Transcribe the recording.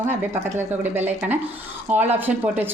அப்படியே பக்கத்தில் இருக்கக்கூடிய பெல் ஐக்கான ஆல் ஆப்ஷன் போட்டு.